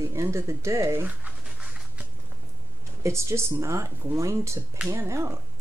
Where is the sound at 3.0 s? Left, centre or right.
Right.